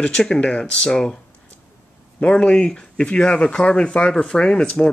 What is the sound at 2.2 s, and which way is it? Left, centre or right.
Speech, centre.